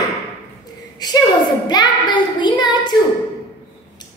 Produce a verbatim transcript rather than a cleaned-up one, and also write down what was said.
She was a black belt winner too.